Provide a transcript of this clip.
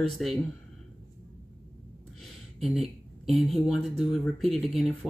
Thursday. And he wanted to do it, repeat it again in 4